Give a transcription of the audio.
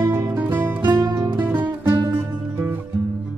(no speech)